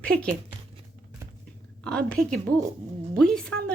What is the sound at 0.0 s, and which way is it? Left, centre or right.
Speech, centre.